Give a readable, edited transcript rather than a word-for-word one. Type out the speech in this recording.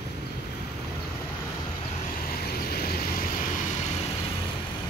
(no speech)